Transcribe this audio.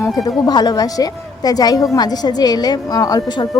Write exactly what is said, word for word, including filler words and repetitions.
খেতে খুব ভালোবাসে। তা যাই হোক, মাঝে সাঝে এলে অল্প স্বল্প।